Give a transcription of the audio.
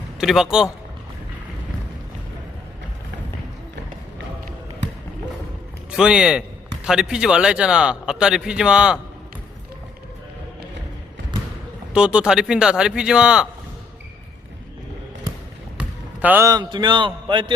둘이 바꿔. 주원이 다리 피지 말라 했잖아. 앞다리 피지 마. 또 다리 핀다. 다리 피지 마. 다음 두 명 빨리 뛰어.